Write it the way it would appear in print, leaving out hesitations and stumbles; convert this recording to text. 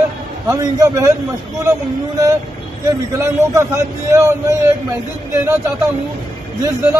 हम इनका बेहद मशकूर और ममनून है कि विकलांगों का साथ दिए। और मैं एक मैसेज देना चाहता हूँ, जिस तरह।